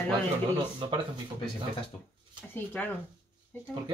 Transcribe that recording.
Cuatro, no parece muy complicado. Empiezas tú. Sí, claro. ¿Por qué?